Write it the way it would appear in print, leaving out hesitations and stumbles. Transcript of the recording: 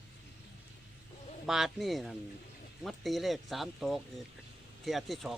บาทนี่นั่นมาตีเลขสามโตกอีกเทียที่สอง